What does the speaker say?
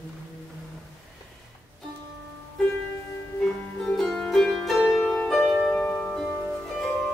(no speech)